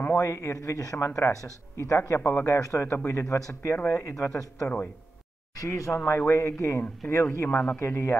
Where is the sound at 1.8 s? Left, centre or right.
Left.